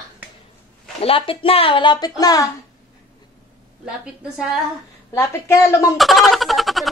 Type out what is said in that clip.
Malapit na, malapit na. Lapit na sa... Malapit ka na lumampas.